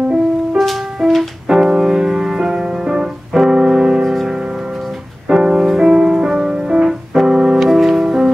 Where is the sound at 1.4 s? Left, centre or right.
Centre.